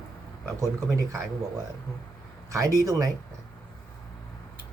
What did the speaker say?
บางคนก็ไม่ได้ขายก็บอกว่า ขายดีตรงไหน